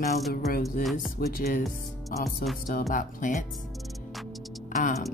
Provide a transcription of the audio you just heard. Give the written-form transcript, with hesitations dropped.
Smell the Roses, which is also still about plants.